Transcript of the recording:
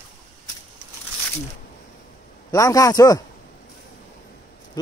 लाम्खा छु।